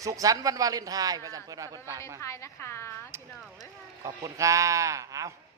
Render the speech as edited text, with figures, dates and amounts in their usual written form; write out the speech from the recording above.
สุขสันต์วันวาเลนไทน์ว่าซั่นเพิ่นว่าเพิ่นฝากมา วาเลนไทน์นะคะ พี่น้องบ๊ายบาย ขอบคุณค่ะเอา